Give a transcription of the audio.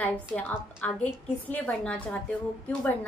Life से आप आगे किस लिए बढ़ना चाहते हो, क्यों बढ़ना।